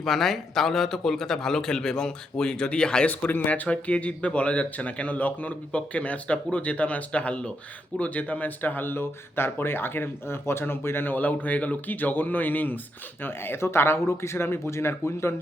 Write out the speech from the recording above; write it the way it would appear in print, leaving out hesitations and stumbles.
বানায় তাহলে হয়তো কলকাতা ভালো খেলবে। এবং ওই যদি high scoring match হয় কে জিতবে বলা যাচ্ছে না, কেন লখনৌর বিপক্ষে ম্যাচটা পুরো জেতা ম্যাচটা হারলো, পুরো জেতা ম্যাচটা হারলো। তারপরে আগের 95 রানে অল আউট হয়ে গেল, কি জঘন্য ইনিংস, এত তাড়াহুড়ো কিসের আমি বুঝি না। আর কুইন্টন।